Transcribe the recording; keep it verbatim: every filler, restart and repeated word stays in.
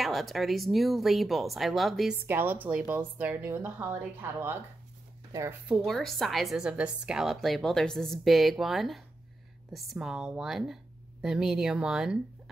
Scalloped are these new labels. I love these scalloped labels. They're new in the holiday catalog. There are four sizes of this scalloped label. There's this big one, the small one, the medium one,